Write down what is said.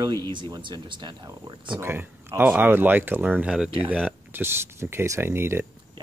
Really easy once you understand how it works. Okay. So I would like to learn how to do that, just in case I need it.